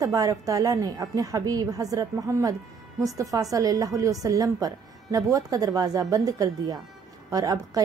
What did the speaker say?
तबारक ताला ने अपने हबीब हज़रत मोहम्मद मुस्तफ़ा सल्लल्लाहु अलैहि वसल्लम पर नबूवत का दरवाज़ा बंद कर दिया और अब।